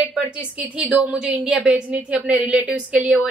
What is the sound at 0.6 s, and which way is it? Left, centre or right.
A woman's voice, right.